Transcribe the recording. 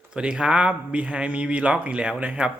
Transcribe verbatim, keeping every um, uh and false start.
สวัสดีครับ Behind Me Vlog อีกแล้วนะครับ